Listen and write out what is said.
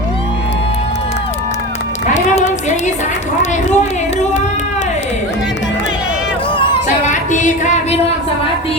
ใครมาเมืองเสียงอีสานขอให้รวยให้รวย สวัสดีค่ะพี่น้องสวัสดี